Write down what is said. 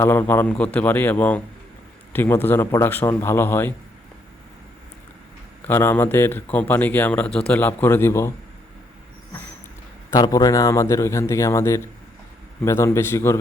লালন পালন করতে পারি এবং ঠিকমতো যেন প্রোডাকশন ভালো হয়। কারণ আমাদের কোম্পানিকে আমরা যতই লাভ করে দিব, তারপরে না আমাদের ওইখান থেকে আমাদের বেতন বেশি করবে।